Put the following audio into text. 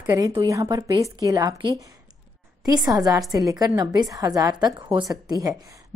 करें तो यहाँ पर पे स्केल आपकी 30,000 से लेकर 90,000 तक हो सकती है।